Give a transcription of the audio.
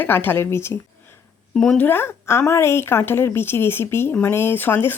কাঁঠালের বিচি। বন্ধুরা, আমার এই কাঁঠালের বিচি রেসিপি মানে সন্দেশ।